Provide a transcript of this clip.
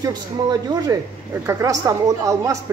Тюркской молодежи, как раз там он Алмаз.